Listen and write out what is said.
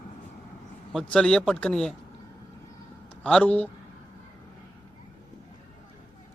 मग चल ये पटकन ये. आरू.